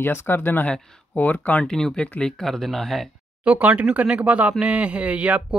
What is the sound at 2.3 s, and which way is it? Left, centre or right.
Speech, centre.